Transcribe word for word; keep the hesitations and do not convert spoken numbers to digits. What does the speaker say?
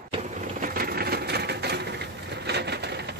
(no speech)